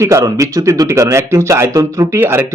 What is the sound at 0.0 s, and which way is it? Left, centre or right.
Speech, right.